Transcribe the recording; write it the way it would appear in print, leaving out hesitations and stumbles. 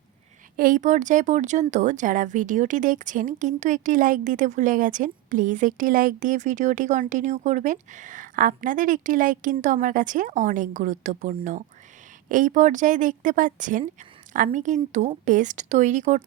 এই পর্যায় পর্যন্ত যারা ভিডিওটি দেখছেন কিন্তু একটি লাইক দিতে ভুলে গেছেন, প্লিজ একটি লাইক দিয়ে ভিডিওটি কন্টিনিউ করবেন। আপনাদের একটি লাইক কিন্তু আমার কাছে অনেক গুরুত্বপূর্ণ। এই পর্যায়ে দেখতে পাচ্ছেন আমি কিন্তু পেস্ট তৈরি করতে।